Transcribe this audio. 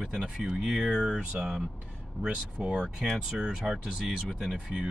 Within a few years, risk for cancers, heart disease within a few